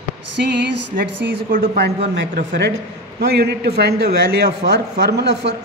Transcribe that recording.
C is, let C is equal to 0.1 microfarad. Now you need to find the value of R. Formula for